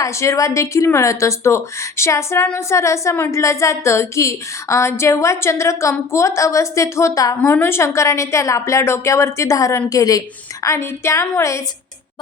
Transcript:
आशीर्वाद देखील मिळत असतो. शास्त्रानुसार असं म्हटलं जातं की जेव्हा चंद्र कमकुवत अवस्थेत होता म्हणून शंकराने त्याला आपल्या डोक्यावरती धारण केले आणि त्यामुळेच.